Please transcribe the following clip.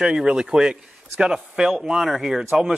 Show you really quick. It's got a felt liner here. It's almost